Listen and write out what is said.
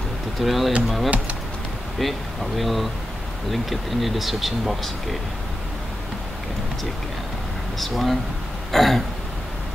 The tutorial in my web. Okay, I will link it in the description box. Okay, can check this one.